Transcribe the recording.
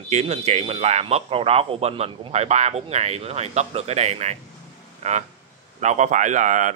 Kiếm linh kiện mình làm mất đâu đó của bên mình cũng phải 3-4 ngày mới hoàn tất được cái đèn này. Đâu có phải là.